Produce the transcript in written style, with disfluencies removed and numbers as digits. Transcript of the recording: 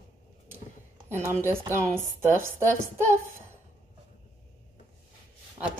And I'm just gonna stuff, stuff, stuff. I